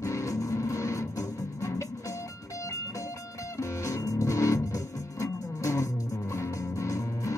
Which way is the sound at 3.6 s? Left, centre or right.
Left.